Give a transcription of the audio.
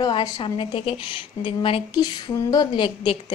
আর সামনে থেকে মানে কি সুন্দর দেখতে।